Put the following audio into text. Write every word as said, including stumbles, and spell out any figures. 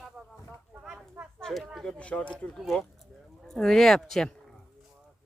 Çek bir de bir şarkı türkü bu. Öyle yapacağım.